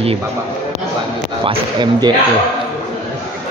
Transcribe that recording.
Pas MJ tuh.